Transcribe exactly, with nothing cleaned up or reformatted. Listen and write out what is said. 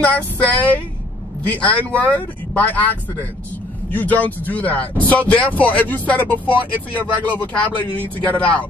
Not say the N-word by accident. You don't do that. So therefore, if you said it before, it's in your regular vocabulary, you need to get it out.